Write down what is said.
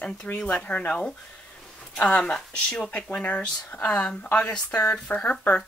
And 3 let her know. She will pick winners August 3rd for her birthday.